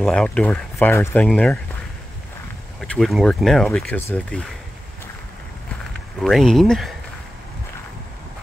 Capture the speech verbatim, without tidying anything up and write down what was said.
Little outdoor fire thing there, which wouldn't work now because of the rain.